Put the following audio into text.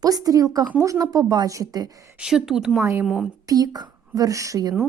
По стрілках можна побачити, що тут маємо пік, вершину.